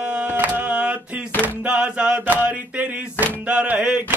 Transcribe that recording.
थी जिंदा आज़ादारी तेरी जिंदा रहेगी।